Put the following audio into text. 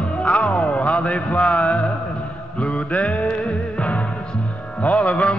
Oh, how they fly. Blue days, all of them.